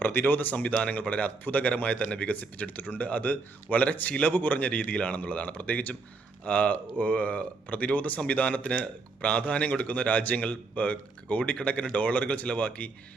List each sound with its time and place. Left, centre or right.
0.0 s speech: left
0.5 s a man's voice: left